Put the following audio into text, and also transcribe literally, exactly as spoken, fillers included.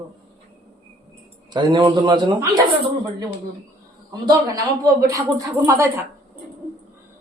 আজ নেমন্তন্ন আছে না? আমি থাকবো না তোমার বাড়ি নেমন্তন্ন। আমার দরকার না, আমার প- ঠাকুর ঠাকুর মাথায় থাক।